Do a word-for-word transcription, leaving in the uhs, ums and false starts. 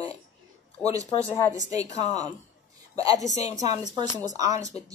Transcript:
Or this person had to stay calm. But at the same time, this person was honest with